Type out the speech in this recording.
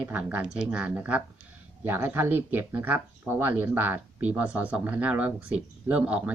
ผ่านการใช้งานนะครับ อยากให้ท่านรีบเก็บนะครับ เพราะว่าเหรียญบาทปีพศ 2560 เริ่มออกมา